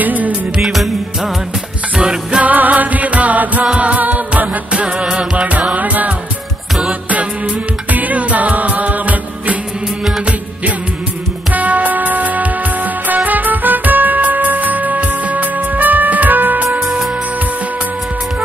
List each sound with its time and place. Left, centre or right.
0.0 s music: right
0.6 s music: centre
2.0 s music: centre
2.4 s music: right
4.7 s music: right
6.9 s music: right
11.5 s music: right